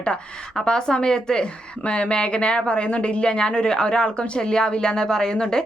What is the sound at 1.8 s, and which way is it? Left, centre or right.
Speech, left.